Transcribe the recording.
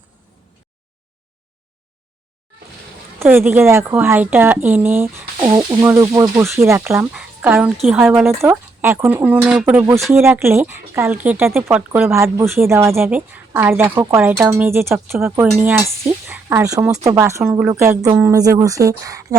তো এদিকে দেখো হাঁড়িটা এনে ও উনুনের উপর বসিয়ে রাখলাম, কারণ কি হয় বলো তো, এখন উনুনের উপরে বসিয়ে রাখলে কালকে এটাতে পট করে ভাত বসিয়ে দেওয়া যাবে। আর দেখো কড়াইটাও মেজে চকচকা করে নিয়ে আসছি, আর সমস্ত বাসনগুলোকে একদম মেজে ঘষে।